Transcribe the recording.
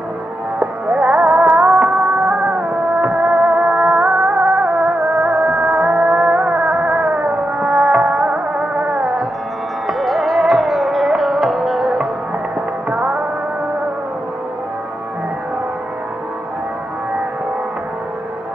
(no speech)